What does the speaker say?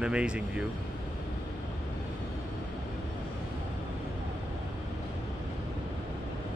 Amazing view.